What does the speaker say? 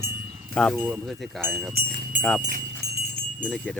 ครับ อยู่อำเภอเสกายนะครับ ครับ อยู่ในเขต